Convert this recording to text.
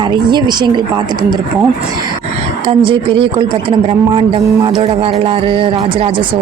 நிறைய விஷயங்கள் பார்த்துட்டு இருந்திருப்போம். தஞ்சை பெரிய கோயில் பற்றின பிரம்மாண்டம், அதோட வரலாறு, ராஜராஜ.